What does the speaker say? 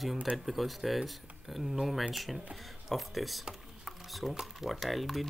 Assume that because there is no mention of this. So what I'll be